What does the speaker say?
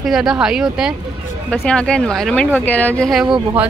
ज़्यादा हाई होते हैं। बस यहाँ का एनवायरनमेंट वगैरह जो है वो बहुत।